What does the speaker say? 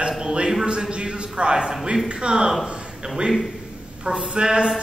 As believers in Jesus Christ, and we've come and we've professed.